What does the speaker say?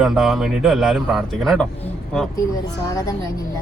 ഉണ്ടാവാൻ വേണ്ടിയിട്ടും എല്ലാവരും പ്രാർത്ഥിക്കണം കേട്ടോ. ഇതുവരെ സ്വാഗതം കഴിഞ്ഞില്ല.